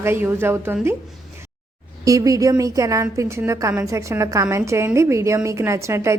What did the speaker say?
Use అవుతుంది. ఈ video మీకు ఎలా అనిపించిందో కామెంట్ సెక్షన్లో కామెంట్ చేయండి. వీడియో మీకు నచ్చినట్లయితే.